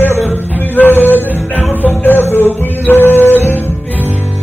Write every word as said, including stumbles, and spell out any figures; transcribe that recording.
We let it down forever, we let it be.